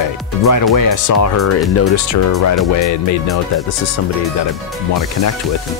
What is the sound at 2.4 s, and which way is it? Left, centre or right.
Music, left.